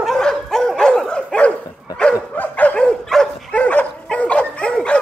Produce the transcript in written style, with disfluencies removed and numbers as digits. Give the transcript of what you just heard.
(no speech)